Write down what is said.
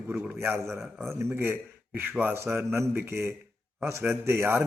ಗುರುಗಳು ಯಾರ್ದಾರ ನಿಮಗೆ ವಿಶ್ವಾಸ, ನಂಬಿಕೆ, ಶ್ರದ್ಧೆ ಯಾರ.